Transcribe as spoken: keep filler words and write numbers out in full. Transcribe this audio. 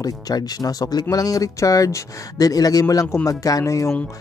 Recharge, no? So click mo lang yung recharge, then ilagay mo lang kung magkano yung